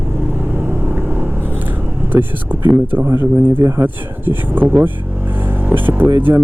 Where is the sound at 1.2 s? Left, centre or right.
Right.